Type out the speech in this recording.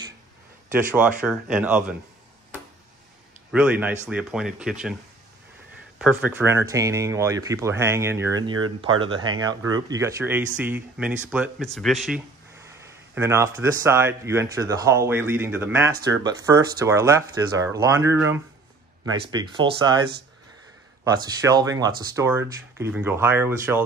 Dishwasher and oven. Really nicely appointed kitchen. Perfect for entertaining while your people are hanging. You're in part of the hangout group. You got your AC mini split Mitsubishi. And then off to this side, you enter the hallway leading to the master. But first, to our left is our laundry room. Nice big full size. Lots of shelving, lots of storage. Could even go higher with shelving.